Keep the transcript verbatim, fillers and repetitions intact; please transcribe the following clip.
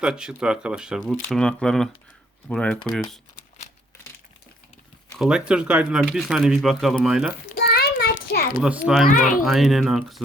Da çıktı arkadaşlar. Bu tırnaklarını buraya koyuyoruz. Collector's Guide'ına bir saniye bir bakalım Ayla. Slime açacak. Bu da slime var. Aynen arkası.